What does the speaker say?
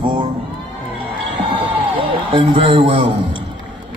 And very well.